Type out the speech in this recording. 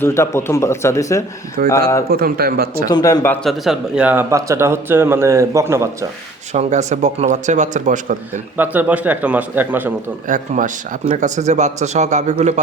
দুইটা প্রথম বাচ্চা দিছে। দুই দাঁত, প্রথম টাইম বাচ্চা। প্রথম টাইম বাচ্চা দিছে। আর বাচ্চাটা হচ্ছে মানে বকনা বাচ্চা। সঙ্গে আছে বকনা বাচ্চা। বাচ্চার বয়স কতদিন? বাচ্চার বয়সটা একটা মাস, এক মাসের মতন। এক মাস। আপনার কাছে যে বাচ্চা সহ গাভীগুলো।